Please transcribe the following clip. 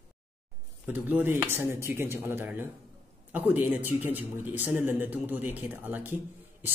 Mutuklode isanü thiyukhean ching aladarünü, akhuhde inü thiyukhean ching müde isanü lünü dungtode khede alakhi.